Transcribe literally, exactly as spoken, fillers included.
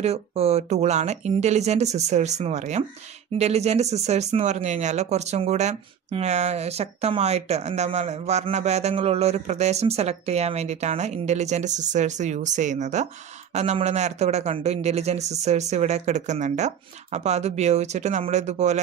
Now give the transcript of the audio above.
ഒരു ടൂളാണ് ഇന്റലിജൻറ്റ് സിസേഴ്സ് എന്ന് പറയും. ഇന്റലിജൻറ്റ് സിസേഴ്സ് എന്ന് പറഞ്ഞു കഴിഞ്ഞാൽ കുറച്ചും കൂടെ ശക്തമായിട്ട് എന്താ പറയുക, വർണ്ണഭേദങ്ങളുള്ള ഒരു പ്രദേശം സെലക്ട് ചെയ്യാൻ വേണ്ടിയിട്ടാണ് intelligent scissors use ചെയ്യുന്നത്. അത് നമ്മൾ നേരത്തെ ഇവിടെ കണ്ടു, ഇന്റലിജൻറ്റ് സിസേഴ്സ് ഇവിടെ കിടക്കുന്നുണ്ട്. അപ്പോൾ അത് ഉപയോഗിച്ചിട്ട് നമ്മളിതുപോലെ.